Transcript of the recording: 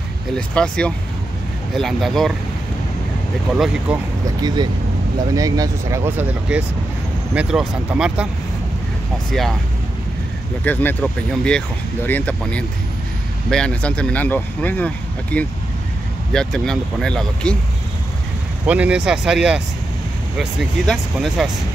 El espacio, el andador ecológico de aquí de la avenida Ignacio Zaragoza, de lo que es Metro Santa Marta hacia lo que es Metro Peñón Viejo, de oriente a poniente. Vean, están terminando, bueno, aquí ya terminando de poner el adoquín. Ponen esas áreas restringidas con esas.